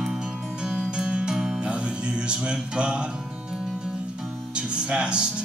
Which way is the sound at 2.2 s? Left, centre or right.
Right.